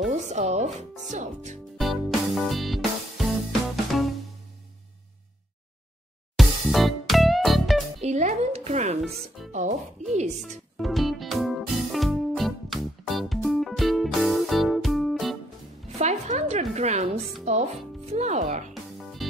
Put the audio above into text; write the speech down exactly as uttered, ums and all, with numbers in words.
Of salt. eleven grams of yeast. five hundred grams of flour.